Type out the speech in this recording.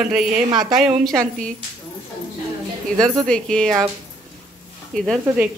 बन रही है। माताएं, ओम शांति। इधर तो देखिए आप, इधर तो देखिए।